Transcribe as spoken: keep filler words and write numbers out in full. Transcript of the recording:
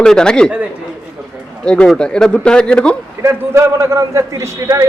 হলো এটা নাকি? এই যে এই- এই গরুটা, এটা। এই গরুটা, এটা দুধটা হয় কিরকম? এটা দুধ হয় মনে করেন যে তিরিশ লিটার।